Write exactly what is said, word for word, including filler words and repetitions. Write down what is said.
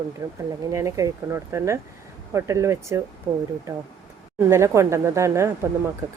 കൊണ്ടുവരും. അല്ലെങ്കിൽ ഞാൻ കഴിക്കണോടത്ത് തന്നെ ഹോട്ടലിൽ വെച്ച് പോരും കേട്ടോ. ഇന്നലെ കൊണ്ടുവന്നതാണ്. അപ്പം മക്കൾക്ക്.